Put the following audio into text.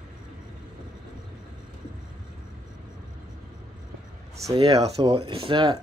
So yeah, I thought if that